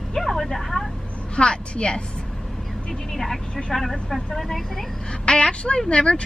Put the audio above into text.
Yeah, was it hot? Hot, yes. Did you need an extra shot of espresso in there today? I actually have never